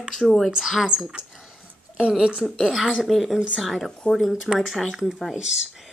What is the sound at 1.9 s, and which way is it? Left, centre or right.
Speech, right.